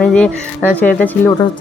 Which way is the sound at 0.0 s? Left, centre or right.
Centre.